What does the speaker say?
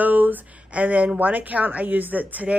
And then one account I used it today.